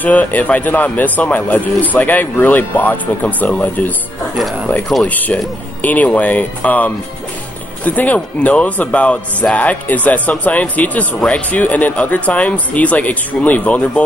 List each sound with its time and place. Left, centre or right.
0.0 s a man's voice: centre
5.0 s a man's voice: centre